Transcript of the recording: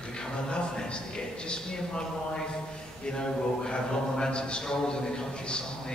Become a love nest again. Just me and my wife, you know, we'll have long romantic strolls in the countryside.